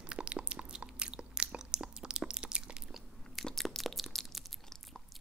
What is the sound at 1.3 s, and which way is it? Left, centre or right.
Biting, right.